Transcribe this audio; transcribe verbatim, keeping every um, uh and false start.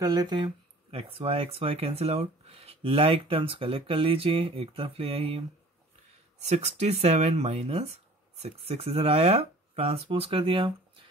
कर लेते हैं। X y x y cancel out, like terms collect कर लीजिए, एक तरफ ले आइए। Sixty seven minus six, six इधर आया, ट्रांसपोज कर दिया।